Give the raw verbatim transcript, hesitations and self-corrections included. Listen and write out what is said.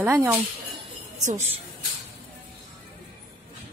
Zielenią. Cóż.